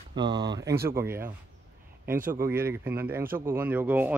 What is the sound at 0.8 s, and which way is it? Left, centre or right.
Speech, centre.